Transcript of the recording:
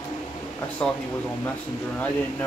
I saw he was on Messenger, and I didn't know.